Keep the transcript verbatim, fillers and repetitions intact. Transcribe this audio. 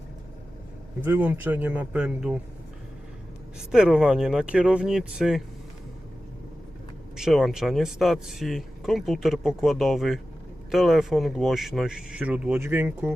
Wyłączenie napędu, sterowanie na kierownicy, przełączanie stacji, komputer pokładowy, telefon, głośność, źródło dźwięku.